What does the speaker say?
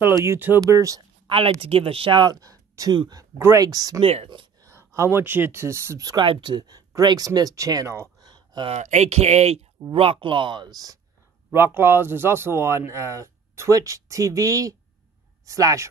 Fellow YouTubers, I'd like to give a shout out to Greg Smith. I want you to subscribe to Greg Smith's channel, aka Rocklaws. Rocklaws is also on Twitch TV slash.